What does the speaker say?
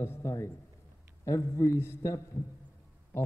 Palestine. Every step of